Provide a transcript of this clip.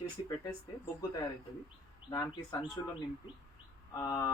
చేసి పెట్టేస్తే బొగ్గు తయారవుతుంది. దానికి సంచుల్లో నింపి.